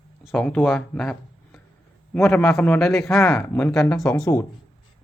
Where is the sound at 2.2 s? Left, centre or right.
Centre.